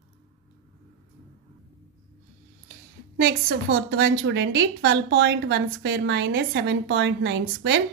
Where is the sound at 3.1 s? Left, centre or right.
Right.